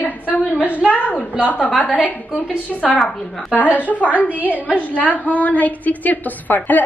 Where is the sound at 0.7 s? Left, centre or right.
Right.